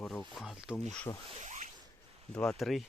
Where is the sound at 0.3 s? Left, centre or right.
Centre.